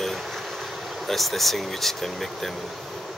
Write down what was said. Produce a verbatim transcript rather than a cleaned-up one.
That's the thing which can make them.